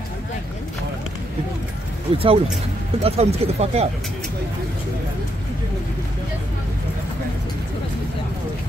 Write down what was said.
We told him. I told him to get the fuck out.